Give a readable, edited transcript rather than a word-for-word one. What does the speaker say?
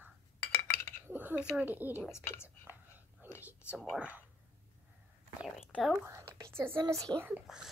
He was already eating his pizza. I'm going to eat some more. There we go. The pizza's in his hand.